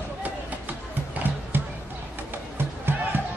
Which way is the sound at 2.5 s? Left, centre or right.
Right.